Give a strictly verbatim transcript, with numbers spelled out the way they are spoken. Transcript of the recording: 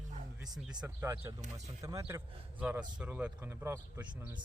вісімдесят п'ять, я думаю, сантиметрів. Зараз рулетку не брав, точно не.